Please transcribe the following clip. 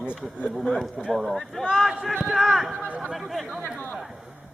Nie krzycz, nie bum, Boro.